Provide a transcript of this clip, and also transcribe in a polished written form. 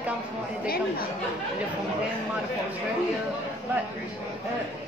Come from Denmark, from Australia, but.